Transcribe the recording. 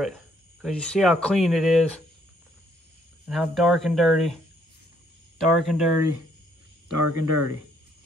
Because you see how clean it is and how dark and dirty, dark and dirty, dark and dirty.